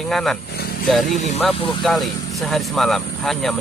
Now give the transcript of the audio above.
Keringanan dari 50 kali sehari semalam hanya.